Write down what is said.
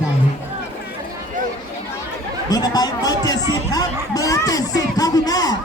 เบอร์ต่อไปเบอร์70ครับ เบอร์70ครับคุณแม่